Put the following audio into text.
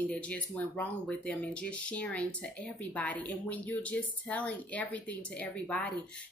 That just went wrong with them and just sharing to everybody. And when you're just telling everything to everybody,